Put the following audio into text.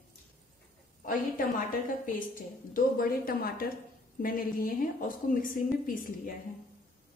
और ये टमाटर का पेस्ट है, 2 बड़े टमाटर मैंने लिए हैं और उसको मिक्सी में पीस लिया है।